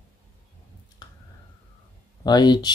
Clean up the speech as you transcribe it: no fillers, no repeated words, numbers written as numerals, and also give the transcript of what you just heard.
Aici.